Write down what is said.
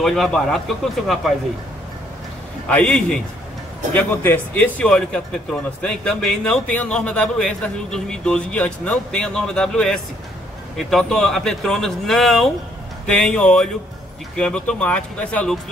Óleo mais barato. O que aconteceu com o rapaz aí? Aí, gente, o que acontece? Esse óleo que a Petronas tem também não tem a norma WS da 2012 em diante. Não tem a norma WS. Então a Petronas não tem óleo de câmbio automático da Hilux.